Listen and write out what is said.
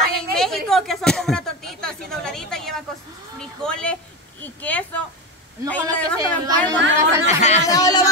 En México, que son como una tortita así dobladita, lleva con frijoles y queso. No, lo que se